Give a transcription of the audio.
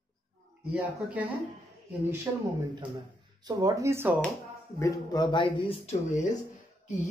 ये आपका क्या है? इनिशियल मोमेंटम है। So what we saw by these two is कि।